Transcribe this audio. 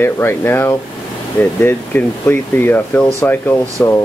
It right now, it did complete the fill cycle, so